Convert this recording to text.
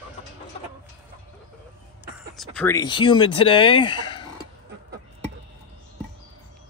It's pretty humid today.